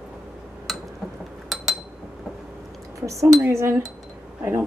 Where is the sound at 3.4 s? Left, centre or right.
Right.